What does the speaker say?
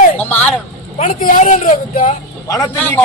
உங்க ஆடணும். பணத்தை யாரு குத்தா? பணத்தை நீ.